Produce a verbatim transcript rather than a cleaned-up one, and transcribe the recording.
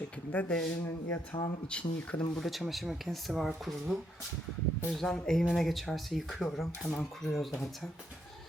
Şekilde Devri'nin yatağın içini yıkadım. Burada çamaşır makinesi var kurulu. O yüzden elime ne geçerse yıkıyorum. Hemen kuruyor zaten.